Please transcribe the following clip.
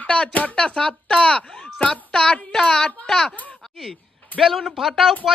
ছটা, সাতটা, সাতটা, আটটা, আটটা, বেলুন ফাটাও।